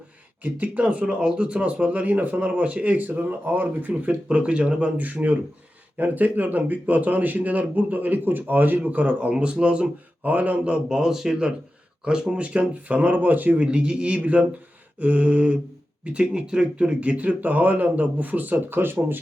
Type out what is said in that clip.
Gittikten sonra aldığı transferler yine Fenerbahçe ekstradan ağır bir külfet bırakacağını ben düşünüyorum. Yani tekrardan büyük bir hatanın içindeler. Burada Ali Koç acil bir karar alması lazım. Halen daha bazı şeyler kaçmamışken Fenerbahçe ve ligi iyi bilen bir teknik direktörü getirip de halen de bu fırsat kaçmamış.